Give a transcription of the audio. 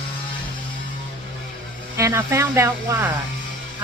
And I found out why.